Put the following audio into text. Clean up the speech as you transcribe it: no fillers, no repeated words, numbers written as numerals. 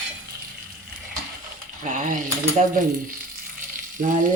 എന്താ ഭംഗി, നല്ല.